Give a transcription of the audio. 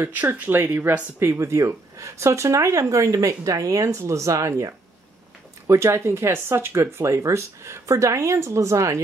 Church lady recipe with you. So tonight I'm going to make Diane's lasagna, which I think has such good flavors. For Diane's lasagna,